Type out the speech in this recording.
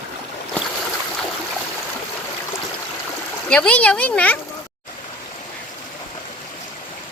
อย่าวิ่งอย่าวิ่งนะ